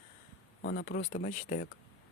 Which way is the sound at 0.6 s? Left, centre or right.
Left.